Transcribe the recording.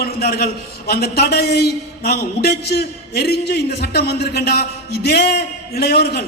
இருந்தார்கள். அந்த தடையை நாங்கள் உடைச்சு எரிஞ்சு இந்த சட்டம் வந்திருக்கண்டா. இதே இளையோர்கள்.